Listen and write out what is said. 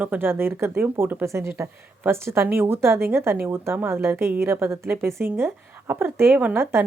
கொஞ்சம் அந்த இருக்கிறதையும் போட்டு பிசைஞ்சிட்டேன். ஃபஸ்ட்டு தண்ணி ஊற்றாதீங்க, தண்ணி ஊற்றாமல் அதில் இருக்க ஈரப்பதத்திலே பிசைங்க. அப்புறம் தேவைன்னா தண்ணி.